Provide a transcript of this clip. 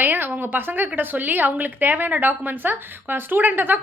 அவங்க பசங்க கிட்ட சொல்லி அவங்களுக்கு தேவையான டாக்குமெண்ட்ஸை ஸ்டூடெண்ட்டை தான்.